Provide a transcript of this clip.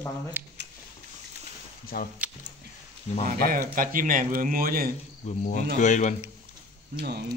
Bao đấy. Sao? Nhưng mà bắt cái cá chim này vừa mua chứ. Vừa mua tươi luôn.